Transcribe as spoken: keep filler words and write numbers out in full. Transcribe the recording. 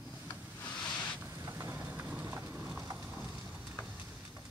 (no speech)